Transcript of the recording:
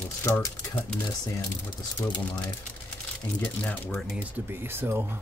We'll start cutting this in with the swivel knife and getting that where it needs to be. So